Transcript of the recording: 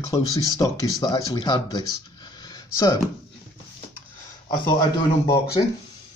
Closest stockist that actually had this. So, I thought I'd do an unboxing.